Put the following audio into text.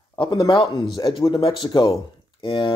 Up in the mountains, Edgewood, New Mexico. And